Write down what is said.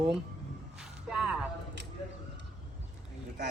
ม จ้า